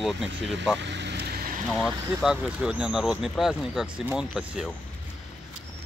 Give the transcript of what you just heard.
Болотных черепах. Вот. И также сегодня народный праздник, как Симон Посев.